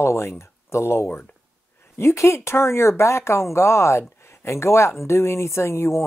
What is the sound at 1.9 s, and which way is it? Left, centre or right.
Speech, left.